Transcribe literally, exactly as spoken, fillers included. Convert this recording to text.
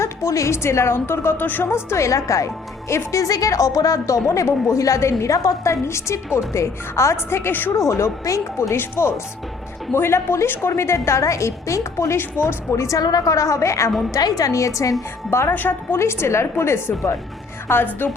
Police জেলার অন্তর্গত সমস্ত এলাকায় ইভটিজিংয়ের অপরাধ দমন এবং মহিলাদের নিরাপত্তা নিশ্চিত করতে আজ থেকে শুরু হলো pink police force. মহিলা পুলিশ কর্মীদের দ্বারা এই pink police force পরিচালনা করা হবে, এমনটাই জানিয়েছেন বারাসাত পুলিশ জেলার পুলিশ সুপার। আজ দুপুর।